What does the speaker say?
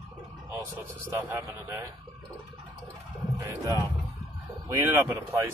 All sorts of stuff happening there. And we ended up at a place.